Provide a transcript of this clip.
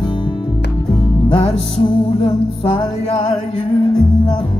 När solen färgar juninatten.